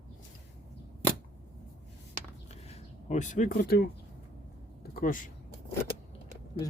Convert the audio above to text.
Ось викрутив. Також.